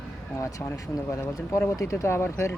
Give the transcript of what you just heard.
ও আচ্ছা, অনেক সুন্দর কথা বলছেন। পরবর্তীতে তো আবার ফের।